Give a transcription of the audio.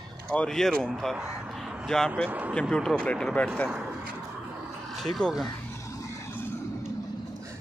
और ये रूम था जहाँ पे कंप्यूटर ऑपरेटर बैठता है। ठीक हो गया।